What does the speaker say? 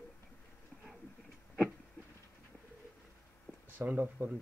Sound of करून.